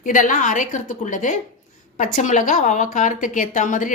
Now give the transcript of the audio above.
இதெல்லாம் அரைக்கிறதுக்குள்ளது. பச்சை மிளகா அவ காரத்துக்கு ஏற்ற மாதிரி.